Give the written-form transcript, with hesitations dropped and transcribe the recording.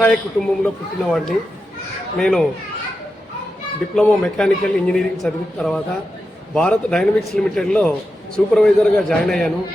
వ్యవసాయ కుటుంబంలో పుట్టినవాడిని. నేను diploma mechanical engineering చదివిన తర్వాత భారత్ డైనమిక్స్ లిమిటెడ్లో సూపర్వైజర్గా జాయిన్ అయ్యాను.